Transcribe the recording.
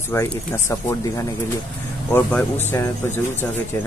भाई इतना सपोर्ट दिखाने के लिए। और भाई उस चैनल पर जरूर जाकर चैनल।